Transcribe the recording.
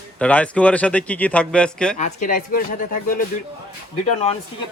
তা রাইস কুকারের সাথে কি কি থাকবে আজকে? আজকে রাইস কুকারের সাথে থাকবে হলো দুটো নন স্টিকের।